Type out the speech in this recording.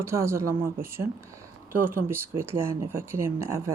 Tortu hazırlamaq üçün tortun biskvitlərini və kremini əvvəlcədən.